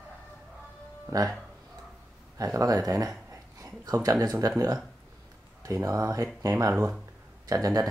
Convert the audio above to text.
Đây. Đấy, các bác có thể thấy này, không chạm chân xuống đất nữa thì nó hết nháy màn luôn. Chạm chân đất.